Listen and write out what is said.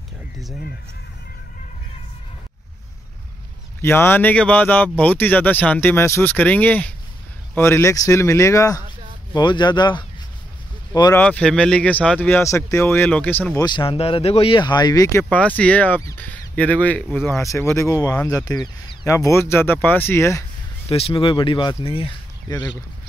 क्या डिज़ाइन है। यहाँ आने के बाद आप बहुत ही ज़्यादा शांति महसूस करेंगे और रिलैक्स फील मिलेगा बहुत ज़्यादा। और आप फैमिली के साथ भी आ सकते हो। ये लोकेशन बहुत शानदार है। देखो ये हाईवे के पास ही है। आप ये देखो वहाँ से वो देखो वाहन जाते हुए, यहाँ बहुत ज़्यादा पास ही है, तो इसमें कोई बड़ी बात नहीं है। ये देखो।